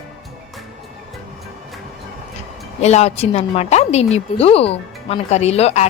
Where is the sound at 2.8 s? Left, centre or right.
Left.